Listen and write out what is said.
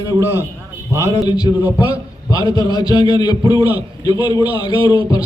కూడా భారతించారు తప్ప భారత రాజ్యాంగాన్ని ఎప్పుడు కూడా ఎవరు కూడా అగౌరవపరచ.